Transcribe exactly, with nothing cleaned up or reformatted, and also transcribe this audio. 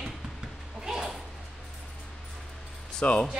Okay. So.